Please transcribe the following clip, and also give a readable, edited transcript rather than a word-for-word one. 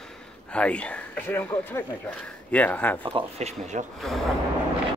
Hey. Has anyone got a tape measure? Yeah, I have. I've got a fish measure.